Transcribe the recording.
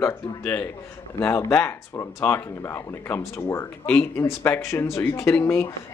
Productive day. Now that's what I'm talking about when it comes to work. 8 inspections, are you kidding me?